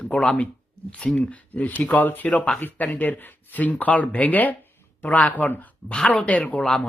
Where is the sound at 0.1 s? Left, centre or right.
Centre; by 2.5 s left.